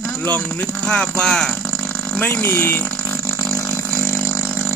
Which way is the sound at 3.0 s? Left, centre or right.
Left.